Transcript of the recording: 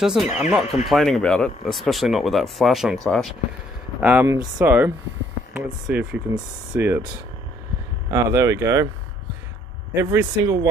I'm not complaining about it, especially not with that flash on clash. So, let's see if you can see it. Ah, there we go. Every single